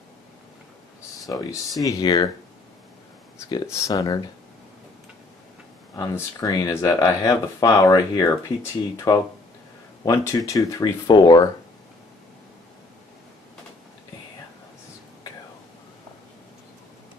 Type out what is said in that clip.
So you see here, let's get it centered on the screen, is that I have the file right here, PT1212234. And let's go.